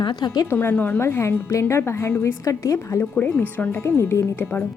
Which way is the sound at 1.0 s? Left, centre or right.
Left.